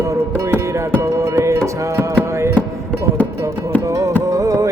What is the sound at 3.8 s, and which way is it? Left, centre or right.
Music, right.